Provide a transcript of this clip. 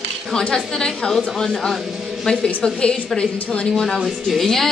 Contest that I held on my Facebook page, but I didn't tell anyone I was doing it.